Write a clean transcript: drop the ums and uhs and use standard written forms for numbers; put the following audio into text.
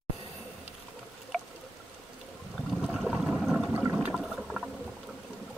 (no speech)